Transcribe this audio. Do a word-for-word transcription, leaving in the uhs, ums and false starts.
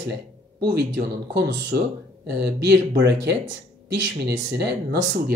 Bu videonun konusu bir braket diş minesine nasıl